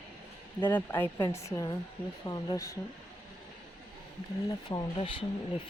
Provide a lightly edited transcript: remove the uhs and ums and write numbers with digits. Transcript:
ഇതെല്ലാം ഐ പെൻസിലാണ്. ഇത് ഫൗണ്ടേഷൻ, ഇതെല്ലാം ഫൗണ്ടേഷൻ.